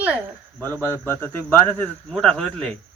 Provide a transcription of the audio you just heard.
ભલો બા નથી મોટા છો એટલે.